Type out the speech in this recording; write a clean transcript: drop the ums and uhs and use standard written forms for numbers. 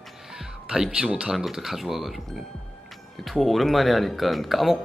다 입지도 못하는 것들 가져와가지고 투어 오랜만에 하니까.